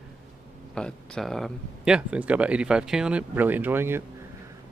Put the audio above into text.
But yeah, thing's got about 85K on it. Really enjoying it.